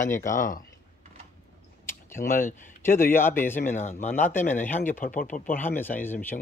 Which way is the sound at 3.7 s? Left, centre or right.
Left.